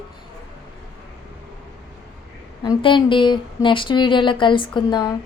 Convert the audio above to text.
అంతే అండి. నెక్స్ట్ వీడియోలో కలుసుకుందాం.